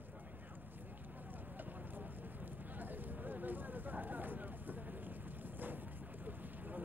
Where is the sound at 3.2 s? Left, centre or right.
Right.